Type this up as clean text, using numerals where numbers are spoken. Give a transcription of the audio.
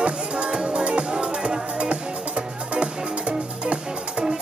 Smile when you're crying.